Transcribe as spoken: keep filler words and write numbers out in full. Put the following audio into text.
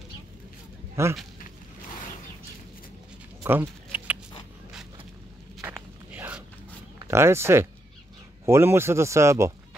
Na? Komm. Ja. Da ist sie. Holen muss sie das selber.